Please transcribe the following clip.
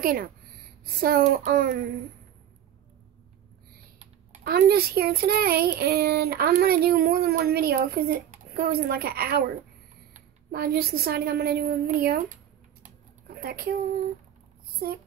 Okay, no. So, I'm just here today, and I'm gonna do more than one video because it goes in like an hour. But I just decided I'm gonna do a video. Got that kill. Sick.